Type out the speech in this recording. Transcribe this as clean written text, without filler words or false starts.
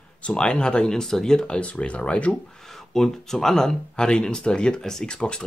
Zum einen hat er ihn installiert als Razer Raiju und zum anderen hat er ihn installiert als Xbox